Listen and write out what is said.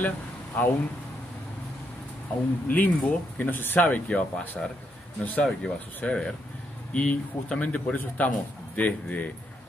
A un limbo que no se sabe qué va a pasar, no se sabe qué va a suceder, y justamente por eso estamos desde